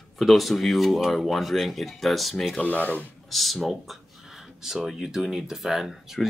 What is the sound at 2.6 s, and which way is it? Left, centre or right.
Speech, left.